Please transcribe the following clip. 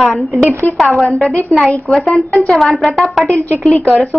DP Sawant, Pradeep Naik, Vasant Chavan, Pratap Patil Chikhlikar.